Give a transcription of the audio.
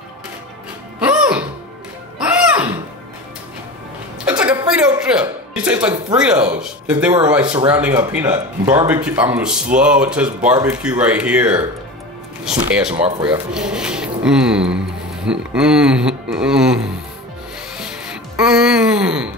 It's like a Frito chip. It tastes like Fritos. If they were like surrounding a peanut. Barbecue, I'm slow. It says barbecue right here. Some ASMR for you.